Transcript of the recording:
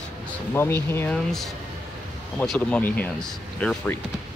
Some mummy hands. How much are the mummy hands? They're free.